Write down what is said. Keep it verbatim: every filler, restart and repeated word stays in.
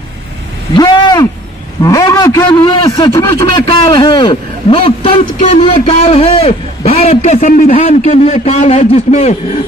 ये लोगों के लिए सचमुच में काल है, लोकतंत्र के लिए काल है, भारत के संविधान के लिए काल है, जिसमें।